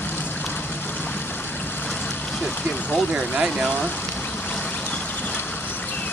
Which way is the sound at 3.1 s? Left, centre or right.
Centre.